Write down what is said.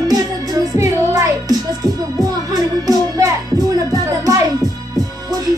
Faster than the speed of light. Let's keep it 100, we roll back. You ain't about that life. What you